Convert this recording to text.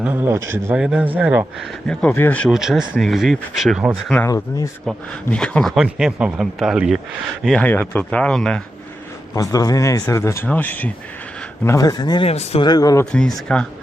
Lot 3210. Jako pierwszy uczestnik VIP przychodzę na lotnisko. Nikogo nie ma w Antalii. Jaja totalne. Pozdrowienia i serdeczności. Nawet nie wiem, z którego lotniska.